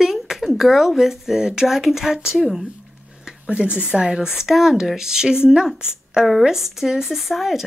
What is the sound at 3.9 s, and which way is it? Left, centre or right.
Speech, centre.